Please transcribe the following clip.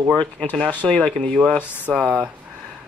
Work internationally, like in the U.S.